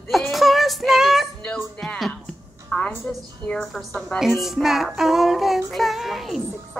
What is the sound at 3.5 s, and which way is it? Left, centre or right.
Child singing, centre.